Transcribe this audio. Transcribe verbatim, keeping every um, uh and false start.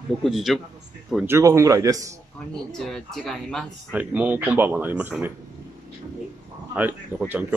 ろくじじゅっぷんじゅうごふんぐらいです。こんにちは、違います。はい、もうこんばんはなりましたね。はい、どこちゃん今日。